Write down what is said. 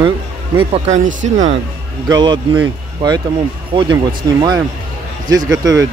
Мы пока не сильно голодны, поэтому ходим, вот снимаем. Здесь готовят.